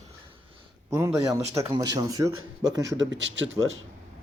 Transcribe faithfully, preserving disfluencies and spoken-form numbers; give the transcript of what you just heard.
Bunun da yanlış takılma şansı yok. Bakın şurada bir çıt çıt var.